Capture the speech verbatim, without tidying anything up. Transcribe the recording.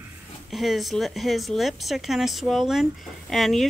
His, his lips are kind of swollen, and usually